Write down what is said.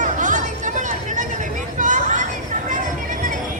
ஆதி தமிழர் நிலங்களை மீட்போம்.